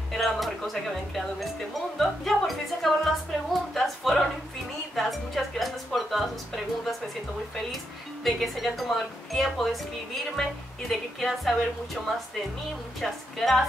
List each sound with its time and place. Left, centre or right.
0.1 s speech: centre
3.7 s a sound: centre
4.9 s music: centre
5.9 s a woman's voice: centre
13.0 s a woman's voice: centre